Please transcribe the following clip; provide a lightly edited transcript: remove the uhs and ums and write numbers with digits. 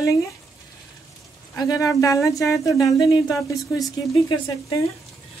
डालेंगे। अगर आप डालना चाहें तो डाल दें, नहीं तो आप इसको स्किप भी कर सकते हैं।